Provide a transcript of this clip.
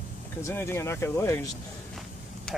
Because anything I knock out of the way, I can just